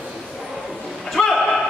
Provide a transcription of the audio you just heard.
Hajime!